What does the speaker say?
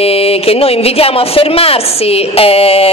Che noi invitiamo a fermarsi.